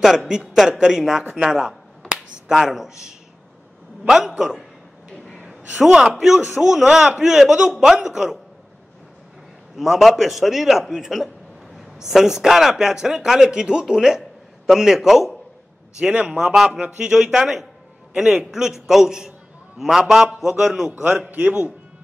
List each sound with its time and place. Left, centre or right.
0.0 s a man's voice: centre
1.3 s finger snapping: centre
4.1 s a man's voice: centre
5.3 s a man's voice: right
9.8 s a man's voice: centre
16.0 s a man's voice: right
16.5 s a man's voice: centre
21.3 s speech: right